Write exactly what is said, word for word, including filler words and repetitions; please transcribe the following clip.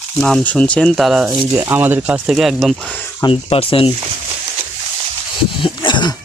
নাম শুনছেন, তারা এই যে আমাদের কাছ থেকে একদম হান্ড্রেড পারসেন্ট।